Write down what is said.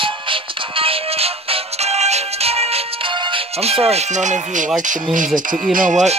I'm sorry if none of you like the music, but you know what?